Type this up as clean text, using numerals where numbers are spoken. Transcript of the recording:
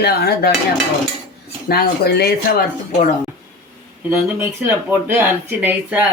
வாங்கினா தனியா போதும். நாங்கள் கொஞ்சம் லேசாக வறுத்து போடுவோம். இதை வந்து மிக்சியில் போட்டு அரைச்சி நைஸாக.